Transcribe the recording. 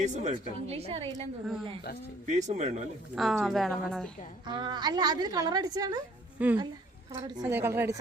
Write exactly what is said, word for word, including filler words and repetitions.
ഫേസും വരട്ടെ. ഇംഗ്ലീഷ് അറിയില്ലെന്ന് തോന്നുന്നല്ലേ? ഫേസും വേണോ അല്ലേ? ആ, വേണം വേണം. അല്ല, അതിൽ കളർ അടിച്ചാണ്. അതെ, കളർ അടിച്ച്.